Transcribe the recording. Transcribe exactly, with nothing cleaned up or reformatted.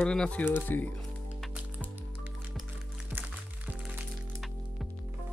Orden ha sido decidido.